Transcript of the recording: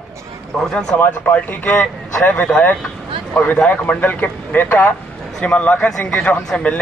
Bahujan Samaj party के 6 विधायक और विधायक मंडल के नेता श्रीमान लाखन सिंह जी जो हमसे मिलने।